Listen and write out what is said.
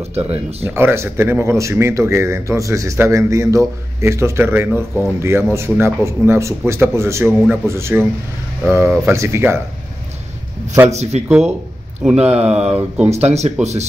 Los terrenos. Ahora tenemos conocimiento que entonces se está vendiendo estos terrenos con, digamos, una supuesta posesión o una posesión falsificada. Falsificó una constancia de posesión.